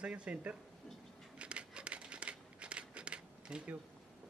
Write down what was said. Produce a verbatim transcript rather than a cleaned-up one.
Second center. Thank you.